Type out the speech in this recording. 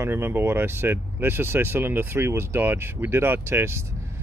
Can't remember what I said. Let's just say cylinder 3 was dodge. We did our test.